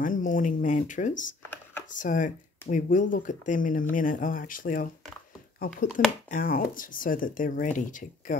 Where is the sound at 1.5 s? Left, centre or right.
Centre.